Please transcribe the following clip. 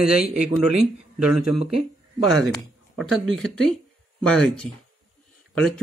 যাই এই কুণ্ডলী দোলনচুম্বককে বাধা দেবে, অর্থাৎ দুই ক্ষেত্রেই বাধা দিচ্ছে। ফলে।